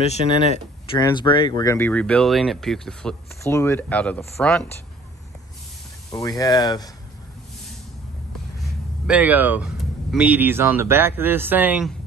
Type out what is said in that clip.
Transmission in it, transbrake. We're gonna be rebuilding it, puke the fluid out of the front. But we have big O meaties on the back of this thing.